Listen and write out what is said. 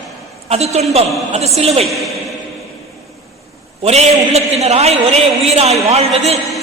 அது துன்பம், அது சிலுவை. ஒரே உள்ளத்தினராய் ஒரே உயிராய் வாழ்வது.